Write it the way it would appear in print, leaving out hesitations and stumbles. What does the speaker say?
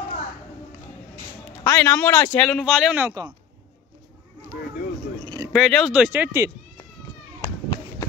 Aí, na moral, esse relo não valeu não, cão. Perdeu os dois. Perdeu os dois, certeza.